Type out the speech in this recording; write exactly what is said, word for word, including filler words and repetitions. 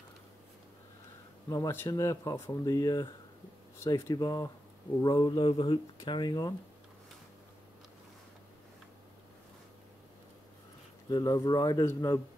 Not much in there apart from the uh, safety bar or rollover hoop carrying on. Little overriders, no.